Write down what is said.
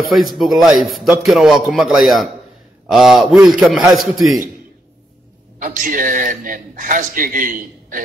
Facebook Live, dadkana waa ku maqlayaan. Wiilka maxaa isku tihiin? Abti, xaaskaygay.